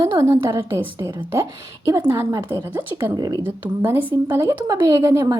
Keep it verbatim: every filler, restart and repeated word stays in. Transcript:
ಒಂದೊಂದು ಒಂದೊಂದು ಥರ ಟೇಸ್ಟ್ ಇರುತ್ತೆ. ಇವತ್ತು ನಾನು ಮಾಡ್ತಾ ಇರೋದು ಚಿಕನ್ ಗ್ರೇವಿ. ಇದು ತುಂಬಾ ಸಿಂಪಲಾಗಿ ತುಂಬ ಬೇಗನೆ.